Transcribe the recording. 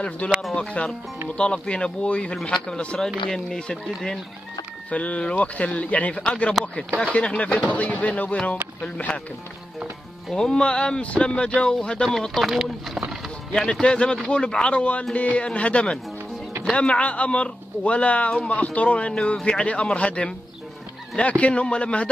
1000 دولار أو أكثر مطالب فيهن أبوي في المحاكم الإسرائيلية إن يسددهن في الوقت يعني في أقرب وقت، لكن إحنا في قضية بيننا وبينهم في المحاكم. وهم أمس لما جو هدموا الطابون، يعني زي ما تقول بعروة اللي انهدمن، لا مع أمر ولا هم أخطرون إنه في عليه أمر هدم، لكن هم لما هدموا.